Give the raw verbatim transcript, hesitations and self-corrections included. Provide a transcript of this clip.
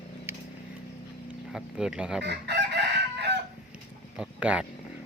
ผักเกิดแล้วครับ ผักกาด